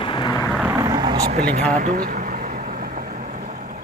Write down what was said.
Spelling hado eh.